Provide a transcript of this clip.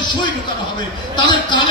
সুই ঢুকানো হবে, তাদের কানে।